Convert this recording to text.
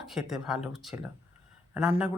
খেতে ভালো ছিল। রান্নাগুলো।